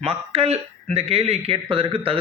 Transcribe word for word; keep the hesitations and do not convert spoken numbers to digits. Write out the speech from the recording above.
மக்கள் இந்த கேள்வி கேட்பதற்கு தகுதி.